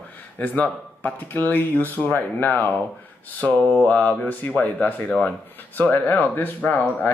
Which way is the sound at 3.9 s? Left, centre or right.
Centre.